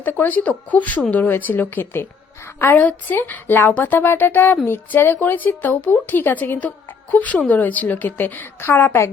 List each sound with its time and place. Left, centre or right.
0.0 s speech: left